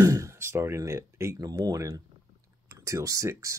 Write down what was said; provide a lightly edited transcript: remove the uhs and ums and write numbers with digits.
starting at 8 in the morning till 6.